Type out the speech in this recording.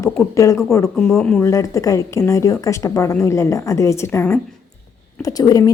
അപ്പോൾ കുട്ടികൾക്ക് കൊടുക്കുമ്പോൾ മുള്ളെടുത്ത് കഴിക്കുന്ന ഒരു കഷ്ടപ്പാടൊന്നും ഇല്ലല്ലോ, അത് വെച്ചിട്ടാണ്. അപ്പോൾ ചൂരമീൻ.